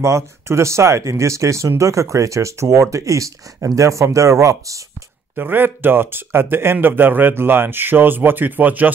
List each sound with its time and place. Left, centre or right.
0.0 s speech: right
5.3 s speech: right